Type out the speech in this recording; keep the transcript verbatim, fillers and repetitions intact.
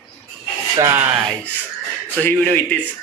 Nice. So ही video इथेच.